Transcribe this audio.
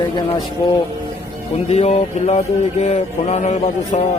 배견하시고 본디오 빌라도에게 고난을 받으사.